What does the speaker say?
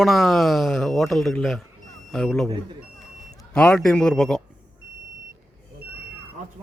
போனால் ஹோட்டல் இருக்குல்ல, அது உள்ளே போகணும். நாலாட்டியன்புதூர் பக்கம்.